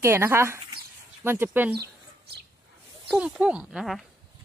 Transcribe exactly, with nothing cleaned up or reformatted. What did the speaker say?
เกตนะคะ มันจะเป็น พุ่มๆนะคะ